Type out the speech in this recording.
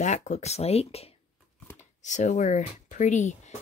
Back looks like. So we're pretty